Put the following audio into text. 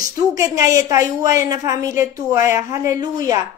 Zhduket nga jeta juaj e në familjet tuaja. Haleluja.